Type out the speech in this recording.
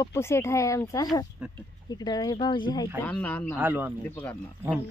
पप्पू सेठ आहे आमचा इकडं, हे भाऊजी आहे. अण्णा, अण्णा. आलो आम्ही. दीपक अण्णा.